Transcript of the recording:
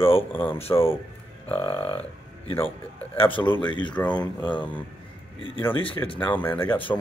Go. So, you know, absolutely, he's grown. You know, these kids now, man, they got so